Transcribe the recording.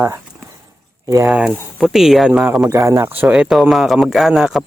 Yan, puti yan mga kamag-anak. So ito mga kamag-anak,